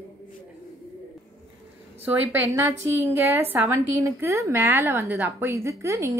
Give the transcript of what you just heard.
So இப்போ என்னாச்சு? இங்கே 17க்கு மேலே வந்தது. அப்போ இதுக்கு நீங்கள்